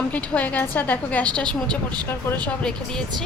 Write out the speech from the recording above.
Complete হয়ে গেছে। আর দেখো গ্যাস ট্যাস মুছে পরিষ্কার করে সব রেখে দিয়েছি।